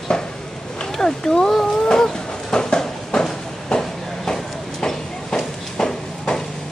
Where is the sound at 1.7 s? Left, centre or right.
Centre.